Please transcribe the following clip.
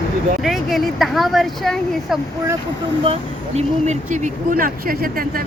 मंडळी, गेली 10 वर्ष हे संपूर्ण कुटुंब लिंबू मिरची विकून अक्षरशः त्यांचा.